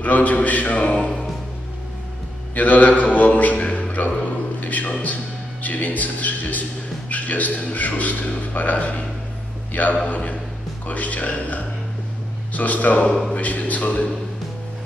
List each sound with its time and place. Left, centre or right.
0.0 s a man's voice: left
2.5 s mantra: left
4.6 s a sound: left
5.0 s a man's voice: left